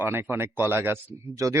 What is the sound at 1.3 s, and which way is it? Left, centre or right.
Speech, right.